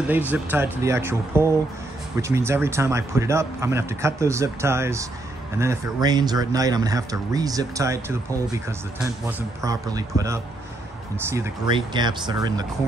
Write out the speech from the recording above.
They've zip tied to the actual pole, which means every time I put it up, I'm gonna have to cut those zip ties. And then if it rains or at night, I'm gonna have to re-zip tie it to the pole because the tent wasn't properly put up. You can see the great gaps that are in the corner.